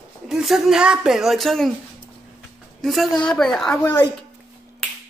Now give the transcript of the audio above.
Then something happened. Like something. Then something happened. I went like.